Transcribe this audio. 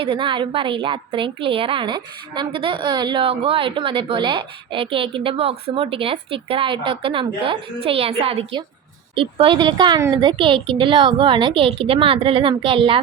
ഇതെന്ന് ആരും പറയില്ല, അത്രയും ക്ലിയർ ആണ്. നമുക്കിത് ലോഗോ ആയിട്ടും അതേപോലെ കേക്കിന്റെ ബോക്സും ഒട്ടിക്കുന്ന സ്റ്റിക്കറായിട്ടൊക്കെ നമുക്ക് ചെയ്യാൻ സാധിക്കും. ഇപ്പോൾ ഇതിൽ കാണുന്നത് കേക്കിന്റെ ലോഗോ ആണ്. കേക്കിന്റെ മാത്രമല്ല, നമുക്ക് എല്ലാ